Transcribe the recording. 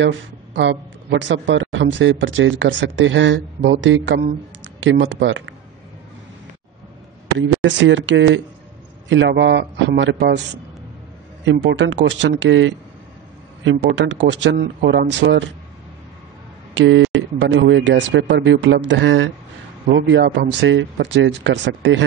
आप व्हाट्सएप पर हमसे परचेज कर सकते हैं बहुत ही कम कीमत पर। प्रीवियस ईयर के अलावा हमारे पास इम्पोर्टेंट क्वेश्चन और आंसर के बने हुए गैस पेपर भी उपलब्ध हैं, वो भी आप हमसे परचेज कर सकते हैं।